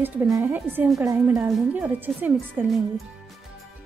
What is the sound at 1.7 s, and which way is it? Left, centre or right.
Speech, right.